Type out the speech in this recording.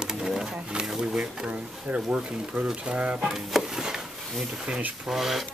Yeah. Yeah, we went from had a working prototype and went to finished product.